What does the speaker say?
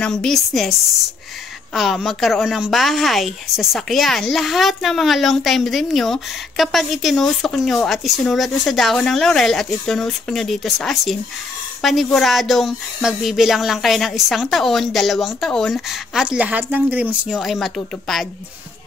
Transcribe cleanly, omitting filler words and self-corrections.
Ng business, magkaroon ng bahay, sasakyan, lahat ng mga long time dream nyo, kapag itinusok nyo at isinulat nyo sa dahon ng laurel at itinusok nyo dito sa asin, paniguradong magbibilang lang kayo ng isang taon, 2 taon, at lahat ng dreams nyo ay matutupad.